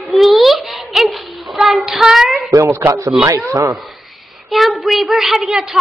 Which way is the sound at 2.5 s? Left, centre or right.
Right.